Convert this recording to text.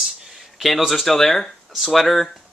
Candles are still there. Sweater.